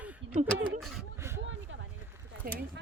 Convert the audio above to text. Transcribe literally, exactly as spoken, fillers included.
재밌어.